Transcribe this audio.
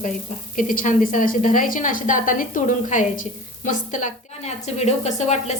बाई पहा किती छान दिसायला. अशी धरायची ना, अशी दाताने तोडून खायची, मस्त लागते. आणि आजचं व्हिडिओ कसं वाटलं?